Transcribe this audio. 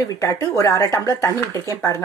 விட்டாட்டு ஒரு அரை டம்ளர் தண்ணி விட்டுருக்கேன் பாருங்க.